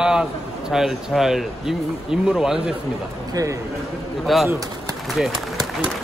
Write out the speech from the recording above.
잘 임무를 완수했습니다. 오케이. 일단 오케이.